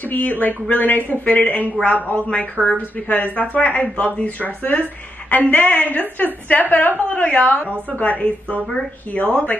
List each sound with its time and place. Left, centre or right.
0.1 s a woman's voice: left
2.6 s a woman's voice: right
3.1 s a woman's voice: left